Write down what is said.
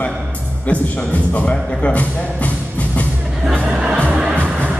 Neslyšel nic, dobre, ďakujem pekne.